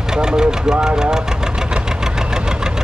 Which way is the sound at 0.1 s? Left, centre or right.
Right.